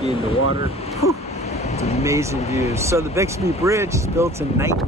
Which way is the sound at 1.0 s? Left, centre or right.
Left.